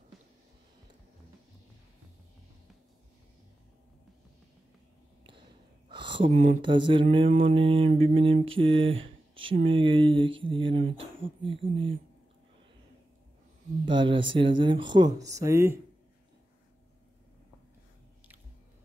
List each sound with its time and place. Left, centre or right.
0.1 s a sound: centre
5.9 s speech: right
13.8 s speech: right